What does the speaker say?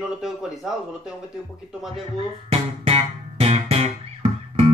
No lo tengo ecualizado, solo tengo metido un poquito más de agudos.